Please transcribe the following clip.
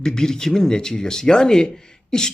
Bir birikimin neticesi. Yani iç